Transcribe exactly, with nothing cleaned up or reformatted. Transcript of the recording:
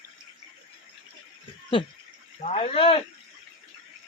काय रे?